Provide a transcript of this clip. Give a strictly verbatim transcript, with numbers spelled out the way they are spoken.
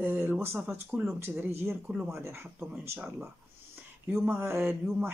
الوصفات كلهم تدريجيا كلهم غادي نحطهم ان شاء الله. اليوم اليوم.